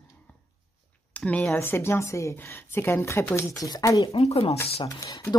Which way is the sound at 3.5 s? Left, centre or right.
Left.